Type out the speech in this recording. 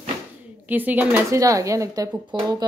किसी का मैसेज आ गया लगता है, फुफ्फो का।